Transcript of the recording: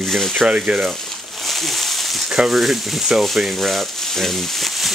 He's gonna try to get out. He's covered in cellophane wrap and.